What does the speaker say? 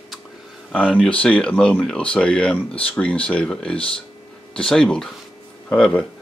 And you'll see at the moment it'll say the screensaver is disabled. However,